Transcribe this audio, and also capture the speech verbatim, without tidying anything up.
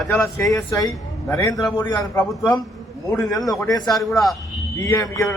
ప్రజల శ్రేయస్సు అయి నరేంద్ర మోడీ గారి ప్రభుత్వం మూడు నెలలు ఒకటేసారి కూడా బియ్యం.